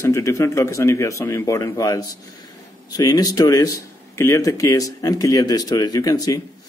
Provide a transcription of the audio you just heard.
To different location if you have some important files. So in storage, clear the cache and clear the storage. You can see.